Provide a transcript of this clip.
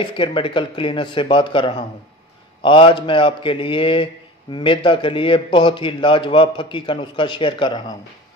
Life care medical clinic से बात कर रहा हूँ। आज मैं आपके लिए मैदा के लिए बहुत ही लाजवाब फक्की का नुस्खा शेयर कर रहा हूँ।